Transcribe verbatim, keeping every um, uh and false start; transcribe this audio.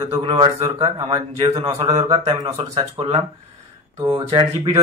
যতগুলো ওয়ার্ডস দরকার। আমার যেহেতু নশোটা দরকার, তাই আমি নশোটা সার্চ করলাম। তো চ্যাট জিপিটি।